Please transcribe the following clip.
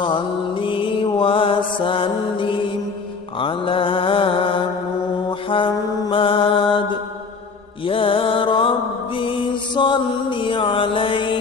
Salli wa sallim ala Muhammad. Ya Rabbi salli alaihi.